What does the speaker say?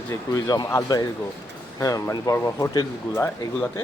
যে ট্যুরিজম আলবার্গো, হ্যাঁ, মানে বড় বড় হোটেলগুলা, এগুলাতে।